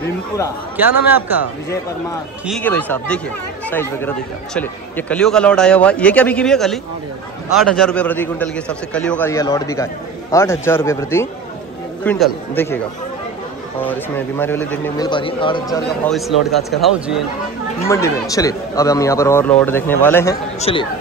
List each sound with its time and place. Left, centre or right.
0.7 s a man's voice: centre
2.4 s a man's voice: centre
16.1 s a man's voice: centre
17.8 s speech: centre
20.7 s speech: centre